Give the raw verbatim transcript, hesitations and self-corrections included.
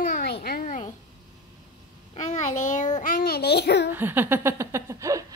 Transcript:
หน่อยอร่อย อร่อยเร็วอร่อยเร็ว。